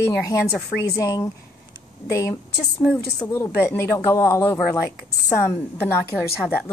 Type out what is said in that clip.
And your hands are freezing. They just move just a little bit and they don't go all over like some binoculars have that.